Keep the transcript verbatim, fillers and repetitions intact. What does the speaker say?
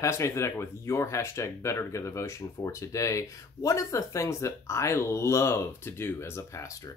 Pastor Nathan Decker with your hashtag Better Together devotion for today. One of the things that I love to do as a pastor